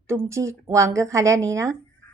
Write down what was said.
तुमची वांगं खाल्याने ना.